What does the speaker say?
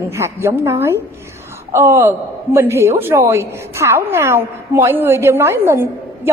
Hạt giống nói: Mình hiểu rồi, thảo nào mọi người đều nói mình.